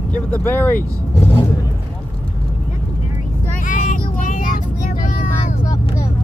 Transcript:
Give it the berries. Don't hang your ones out the window, you might drop them.